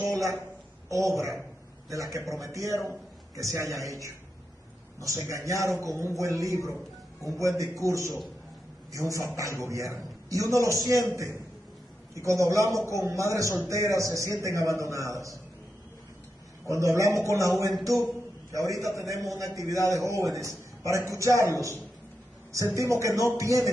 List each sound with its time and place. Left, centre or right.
0.0 s a sound: right
0.8 s a man's voice: right
16.6 s a man's voice: right